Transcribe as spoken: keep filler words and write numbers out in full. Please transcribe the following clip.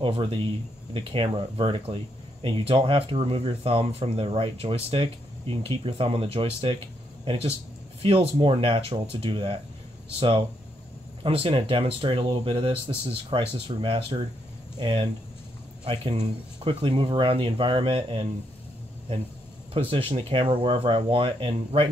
Over the, the camera vertically. And you don't have to remove your thumb from the right joystick. You can keep your thumb on the joystick, and it just feels more natural to do that. So I'm just gonna demonstrate a little bit of this. This is Crysis Remastered, and I can quickly move around the environment and, and position the camera wherever I want. And right